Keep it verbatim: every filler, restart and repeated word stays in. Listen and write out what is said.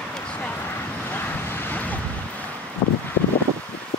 Good.